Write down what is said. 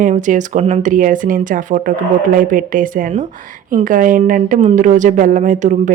మేము చేసుకుంటున్నాం 3 ఇయర్స్ నుంచి ఆ ఫోటోకి బొట్లు అవి పెట్టేశాను. ఇంకా ఏంటంటే ముందు రోజే బెల్లం అయి తురుము.